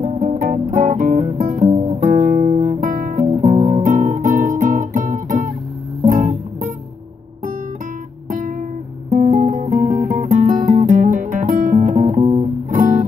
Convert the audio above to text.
(no speech)